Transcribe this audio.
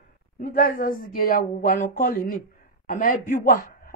Ni da Jesus gie ya wu uwa ne ọ call ni, a ma bi uwa,